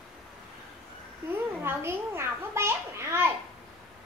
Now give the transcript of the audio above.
Sầu riêng ngọt nó bét mẹ ơi.